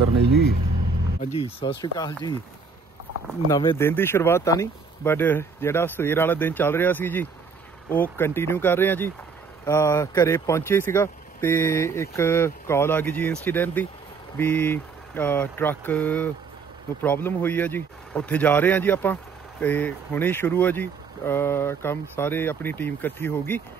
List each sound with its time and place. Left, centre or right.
0.2 s speech: right
1.2 s speech: centre
3.4 s speech: centre